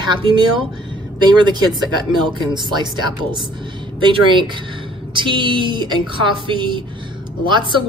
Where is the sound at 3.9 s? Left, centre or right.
Right.